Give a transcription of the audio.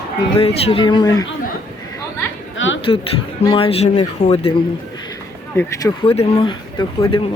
Ввечері ми тут майже не ходимо. Якщо ходимо, то ходимо.